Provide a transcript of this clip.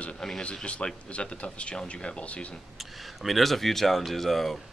I mean, is it just like, is that the toughest challenge you have all season? I mean, there's a few challenges.